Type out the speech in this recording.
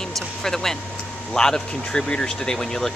For the win. A lot of contributors today when you look